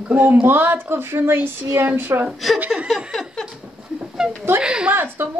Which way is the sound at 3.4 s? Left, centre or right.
Centre.